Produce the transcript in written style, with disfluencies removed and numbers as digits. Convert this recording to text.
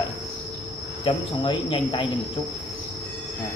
Chấm xong ấy nhanh tay lên một chút.